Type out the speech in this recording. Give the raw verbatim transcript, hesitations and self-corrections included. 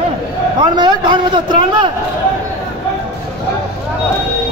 बानवे एक, बानवे दो, तिरानवे।